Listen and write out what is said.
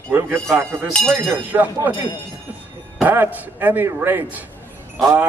We'll get back to this later, shall we? At any rate, I